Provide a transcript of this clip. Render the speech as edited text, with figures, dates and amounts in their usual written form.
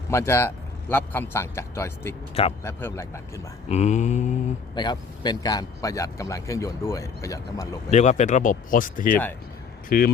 มันจะรับคำสั่งจากจอยสติ๊ก ครับ และเพิ่มแรงดันขึ้นมา อืม นะครับ เป็นการประหยัดกำลังเครื่องยนต์ด้วย ประหยัดน้ำมันลงไป เรียกว่าเป็นระบบ positive ใช่ คือ